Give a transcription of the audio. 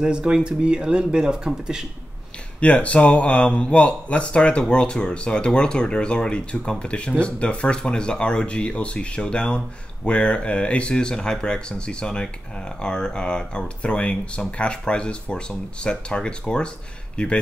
There's going to be a little bit of competition. Yeah, so, well, let's start at the World Tour. So at the World Tour, there's already two competitions. Yep. The first one is the ROG OC Showdown, where ASUS and HyperX and Seasonic are throwing some cash prizes for some set target scores. You